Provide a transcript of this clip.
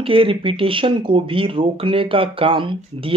के रिपीटेशन को भी रोकने का काम दिया।